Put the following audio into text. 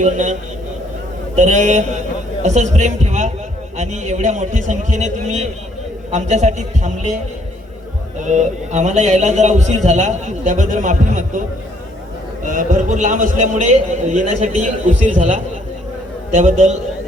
तर असंच प्रेम ठेवा आणि एवढ्या मोठ्या संख्येने तुम्ही आमच्यासाठी थांबले. आम्हाला यायला जरा उशीर झाला, त्याबद्दल माफी मागतो. भरपूर लांब असल्यामुळे येण्यासाठी उशीर झाला, त्याबद्दल.